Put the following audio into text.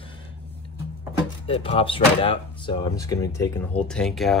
It pops right out, so I'm just gonna be taking the whole tank out.